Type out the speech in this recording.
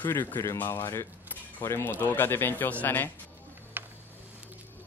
くるくる回る。これもう動画で勉強したね。